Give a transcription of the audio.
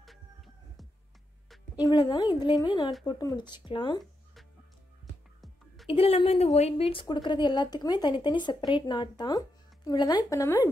இவ்வளோ தான். இதுலேயுமே நாட் போட்டு முடிச்சுக்கலாம். இதில் நம்ம இந்த ஒயிட் பீட்ஸ் கொடுக்குறது எல்லாத்துக்குமே தனித்தனி செப்பரேட் not தான். இவ்வளோ தான். இப்போ நம்ம